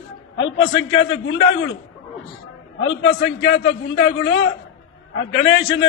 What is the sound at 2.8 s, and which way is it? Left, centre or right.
A man's voice, left.